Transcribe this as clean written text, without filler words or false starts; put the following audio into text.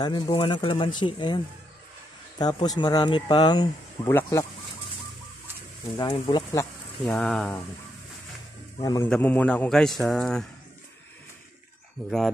Daming bunga ng kalamansi. Ayan. Tapos marami pang bulaklak. Ang daming bulaklak. Yan. Yan, magdamo muna ako guys. Grabe.